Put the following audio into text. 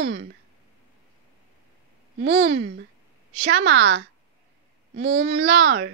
Mum شمعة. Mumlar.